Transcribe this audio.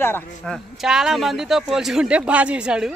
చాలా మందితో పోల్చుకుంటే బాగా చేశాడు.